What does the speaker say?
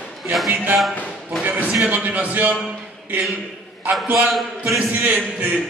Y a Pita, porque recibe a continuación el actual presidente.